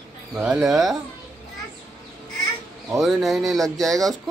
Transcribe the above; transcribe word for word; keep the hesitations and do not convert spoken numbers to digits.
बाल और नहीं नहीं लग जाएगा उसको।